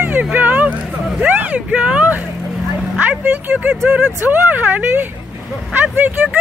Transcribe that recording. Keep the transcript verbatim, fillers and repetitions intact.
There you go. There you go. I think you could do the tour, honey. I think you could.